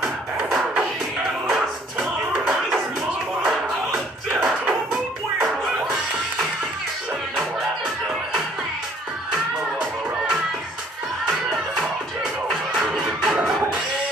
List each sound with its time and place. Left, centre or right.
1.5 s music: centre
12.7 s music: centre